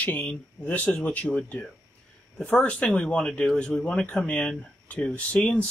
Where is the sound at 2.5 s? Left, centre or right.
Centre.